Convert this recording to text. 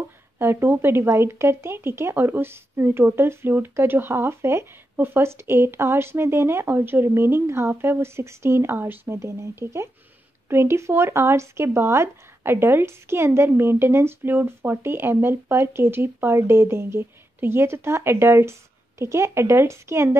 2 पे डिवाइड करते हैं, ठीक है, और उस टोटल फ्लूइड का जो हाफ है वो फर्स्ट 8 आवर्स में देना है और जो रिमेनिंग हाफ है वो 16 आवर्स में देना है, ठीक है। 24 आवर्स के बाद अडल्ट्स के अंदर maintenance fluid 40 ml पर kg per day देंगे। तो ये तो था एडल्ट्स, ठीक है। एडल्ट्स के अंदर।